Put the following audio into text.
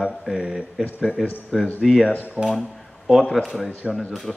Estos días con otras tradiciones de otros.